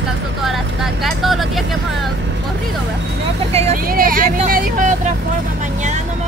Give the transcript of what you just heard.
Cansó todas las, acá todos los días que hemos corrido, ¿verdad? No, porque yo mire, a mí me dijo de otra forma, mañana no me